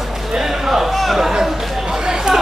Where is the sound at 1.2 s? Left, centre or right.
Centre.